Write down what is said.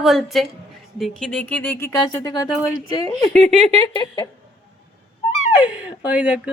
বলছে। দেখি দেখি দেখি কার সাথে কথা বলছে। ওই দেখো।